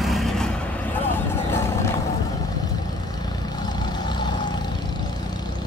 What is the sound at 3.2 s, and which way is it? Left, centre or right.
Vehicle, centre.